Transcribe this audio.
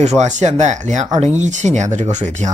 以说现在连2017年的这个水平。